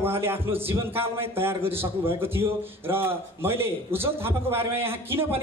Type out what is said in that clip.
उहाँले आफ्नो जीवनकालमै तयार गरिसक्नु भएको थियो र मैले उज्जवल थापाको बारेमा यहाँ किन पनि।